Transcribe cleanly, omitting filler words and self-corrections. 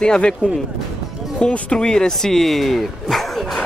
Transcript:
Tem a ver com construir esse.